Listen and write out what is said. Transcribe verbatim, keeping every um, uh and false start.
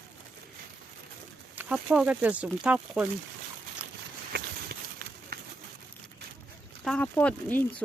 ข้าวโพดก็จะสูงเท่าคน ถ้าข้าวโพดยิ่งสูง